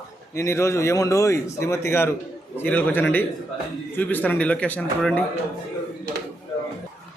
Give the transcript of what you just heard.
నేను ఈరోజు ఏముండోయ్ శ్రీమతి గారు సీరియల్కి వచ్చానండి. చూపిస్తానండి లొకేషన్ చూడండి.